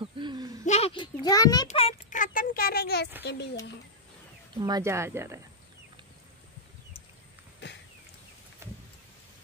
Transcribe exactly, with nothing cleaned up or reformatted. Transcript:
जो नहीं खत्म करेगा उसके लिए है। मजा आ जा रहा है।